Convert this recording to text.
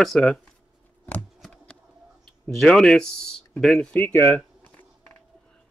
Barca. Jonas, Benfica.